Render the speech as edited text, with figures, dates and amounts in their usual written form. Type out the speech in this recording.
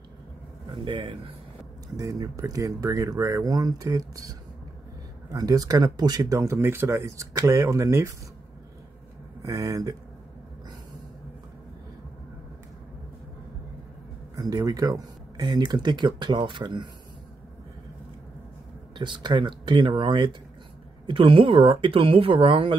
And then you again bring it where I want it, and just kind of push it down to make sure that it's clear underneath. And there we go. And you can take your cloth and just kind of clean around it. It will move around. It will move around a